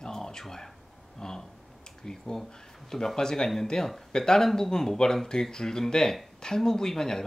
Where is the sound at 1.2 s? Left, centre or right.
Centre.